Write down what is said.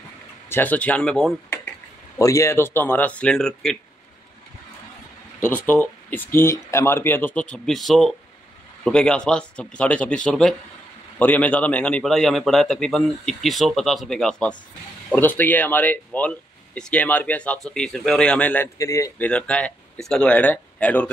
696 bond. और ये है दोस्तों हमारा सिलेंडर किट। तो दोस्तों इसकी MRP है दोस्तों 2600 रुपये के आसपास, 2650 रुपये। और ये हमें ज़्यादा महंगा नहीं पड़ा, ये हमें पड़ा है तकरीबन 2150 रुपये के आसपास। और दोस्तों ये हमारे वॉल, इसकी MRP है 730 रुपये। और ये हमें लेंथ के लिए भेज रखा है, इसका जो हेड है, हेड और।